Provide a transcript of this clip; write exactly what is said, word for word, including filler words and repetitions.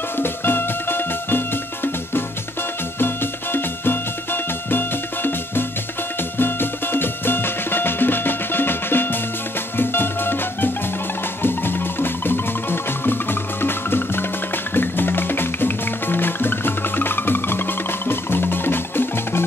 (no speech)